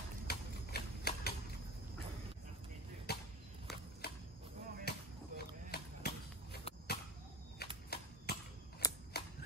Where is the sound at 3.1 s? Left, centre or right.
Left.